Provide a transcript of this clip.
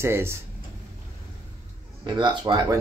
Is. Maybe that's why it went.